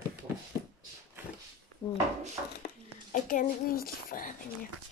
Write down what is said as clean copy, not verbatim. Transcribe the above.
I can reach far.